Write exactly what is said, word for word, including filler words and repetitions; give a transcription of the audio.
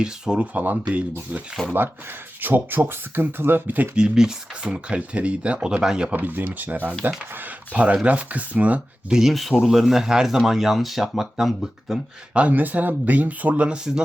Soru falan değil buradaki sorular. Çok çok sıkıntılı. Bir tek dil bilgisi kısmı kaliteliydi. O da ben yapabildiğim için herhalde. Paragraf kısmı, deyim sorularını her zaman yanlış yapmaktan bıktım. Yani mesela deyim sorularını siz nasıl